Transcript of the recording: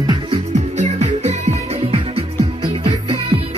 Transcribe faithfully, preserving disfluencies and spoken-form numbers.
You can play if you say.